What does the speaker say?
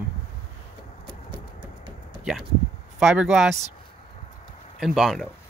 Yeah, fiberglass and Bondo.